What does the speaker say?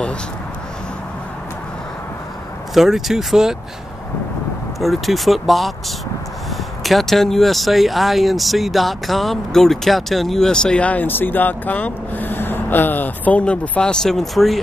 32 foot box. cowtownusainc.com. Go to cowtownusainc.com. Phone number 573-800.